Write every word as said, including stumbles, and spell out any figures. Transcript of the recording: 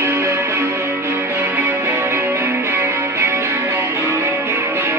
(no speech)